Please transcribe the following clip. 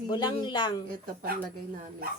Bulang lang. Ito, panlagay namin.